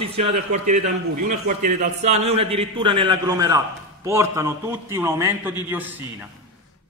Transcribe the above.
Posizionati al quartiere Tamburi, uno al quartiere Talsano e uno addirittura nell'agglomerato. Portano tutti un aumento di diossina.